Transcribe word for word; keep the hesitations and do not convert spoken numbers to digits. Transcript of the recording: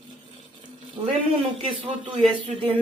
Лимонну кислоту я сюди.